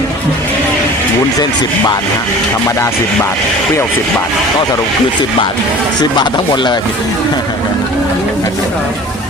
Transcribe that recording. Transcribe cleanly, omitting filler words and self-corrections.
วุ้นเส้น 10 บาทฮะธรรมดา 10 บาท เปรี้ยว 10 บาท ก็สรุปคือ 10 บาท 10 บาททั้งหมดเลย